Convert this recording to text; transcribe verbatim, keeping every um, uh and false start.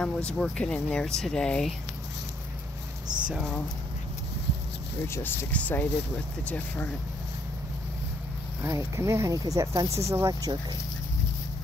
I was working in there today, so we're just excited with the different. All right, come here, honey, because that fence is electric.